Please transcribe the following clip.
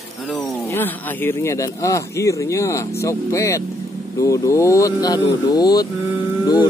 Aduh. Ya, akhirnya dan akhirnya sokpet. Dudut lah dudut.